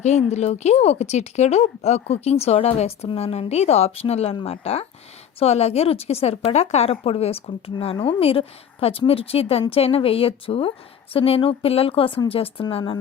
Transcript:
ఇందులోకి ఒక చిటికెడు కుకింగ్ సోడా వేస్తున్నానండి. ఇది ఆప్షనల్ అనమాట. సో అలాగే రుచికి సరిపడా కారపొడి వేసుకుంటున్నాను. మీరు పచ్చిమిర్చి దంచైనా వేయొచ్చు. సో నేను పిల్లల కోసం చేస్తున్నాను.